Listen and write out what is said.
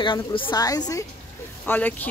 Chegar no plus size. Olha aqui.